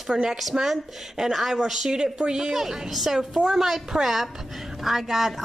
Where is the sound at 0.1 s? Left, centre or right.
Centre.